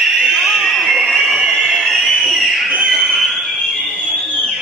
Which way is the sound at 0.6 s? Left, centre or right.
Centre.